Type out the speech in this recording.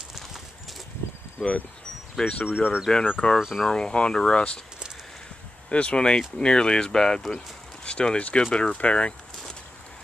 But basically we got our donor car with the normal Honda rust. This one ain't nearly as bad, but still needs a good bit of repairing.